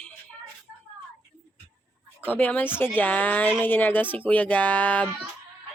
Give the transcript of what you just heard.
Kobe, umalis ka dyan. May ginagawa si Kuya Gab.